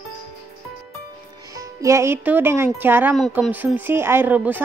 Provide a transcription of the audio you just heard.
yaitu dengan cara mengkonsumsi air rebusan.